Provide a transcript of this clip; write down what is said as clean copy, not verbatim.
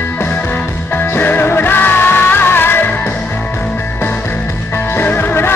Tonight.